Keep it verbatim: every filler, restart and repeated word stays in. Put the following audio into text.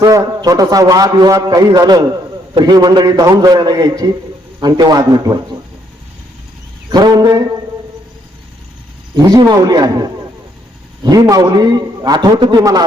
छोटासा वाद विवाद काही झालं तर ही मंडळी धावून जायला यायची आणि ते वाद मिटवायची. खरं म्हणजे ही जी माऊली आहे, ही माऊली आठवते ती मला.